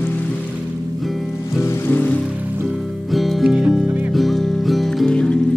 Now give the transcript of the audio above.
Come here.